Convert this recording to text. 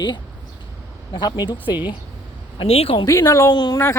นะครับ มีทุกสี อันนี้ของพี่ณรงค์นะ